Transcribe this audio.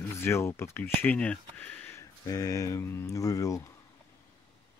Сделал подключение, вывел